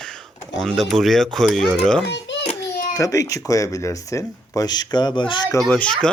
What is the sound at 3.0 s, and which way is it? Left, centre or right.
Speech, left.